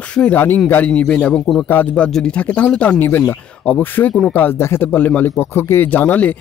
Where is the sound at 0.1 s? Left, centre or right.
Centre.